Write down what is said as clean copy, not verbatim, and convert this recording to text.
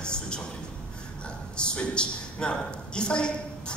Switch on the switch. Now, if I